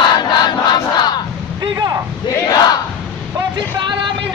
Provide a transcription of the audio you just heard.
Dan bangsa. Tiga. Tiga. Pecinta alam.